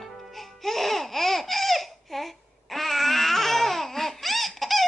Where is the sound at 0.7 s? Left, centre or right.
Centre.